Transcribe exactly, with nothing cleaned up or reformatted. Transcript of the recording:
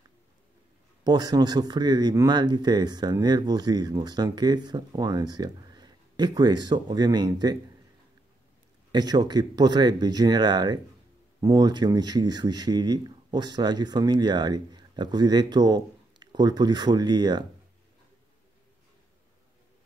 Possono soffrire di mal di testa, nervosismo, stanchezza o ansia. E questo ovviamente è ciò che potrebbe generare molti omicidi, suicidi o stragi familiari, il cosiddetto colpo di follia.